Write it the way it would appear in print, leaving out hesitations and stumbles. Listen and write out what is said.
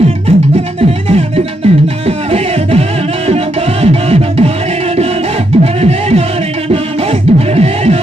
தனனே நானே நன்னானா. தானானம் தானானம் தானே நன்னானா, தனனே நானே நன்னானா, தனனே.